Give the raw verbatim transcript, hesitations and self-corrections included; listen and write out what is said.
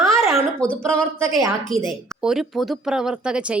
ആരാണ് പൊതുപ്രവർത്തകയാക്കിയത്? ഒരു പൊതുപ്രവർത്തക.